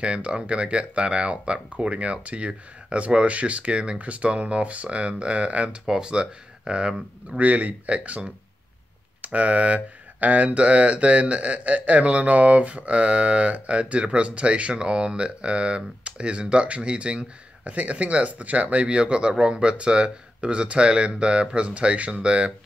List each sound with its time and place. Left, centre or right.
0.0 s speech: right
5.9 s speech: centre
7.3 s speech: right